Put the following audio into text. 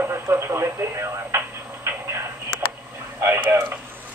Slips from Missy? I have.